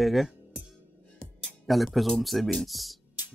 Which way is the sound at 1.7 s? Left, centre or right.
Centre.